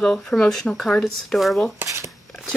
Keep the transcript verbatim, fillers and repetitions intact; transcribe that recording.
Little promotional card, it's adorable. Got two.